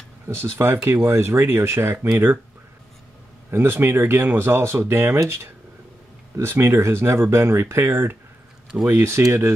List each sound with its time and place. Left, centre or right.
0.3 s speech: right
3.4 s speech: right